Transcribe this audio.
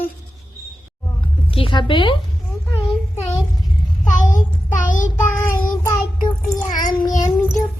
কি খাবে? তাই তাই তাই তাই তাই তাই টুপি, আমি টুপি।